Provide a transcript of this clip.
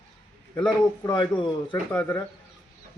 ಎಲ್ಲರೂ ಕೂಡ ಇದು ಸೇರ್ತಾ ಇದ್ದಾರೆ.